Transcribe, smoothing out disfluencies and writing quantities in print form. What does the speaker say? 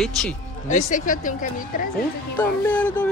Esse aqui eu tenho que é 1.300 aqui. Puta merda,